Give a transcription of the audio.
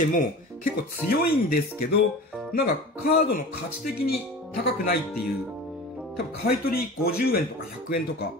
も結構強いんですけど、なんかカードの価値的に高くないっていう。多分買い取り50円とか100円とか。